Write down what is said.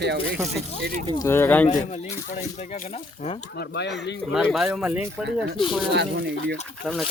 તો એ કારણ કે લિંક પડે એમ તો ક્યાં. હે? મારા બાયોમાં લિંક પડી છે, શીખો તમને.